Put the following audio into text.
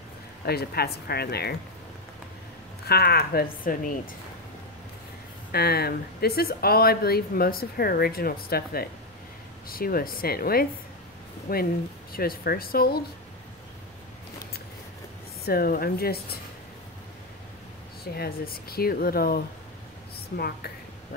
Oh, there's a pacifier in there. Ha, that's so neat. This is all, I believe, most of her original stuff that she was sent with when she was first sold. So she has this cute little smock.